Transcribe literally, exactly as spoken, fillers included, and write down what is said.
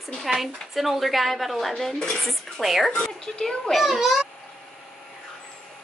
Some kind. It's an older guy, about eleven. This is Claire. What you doing?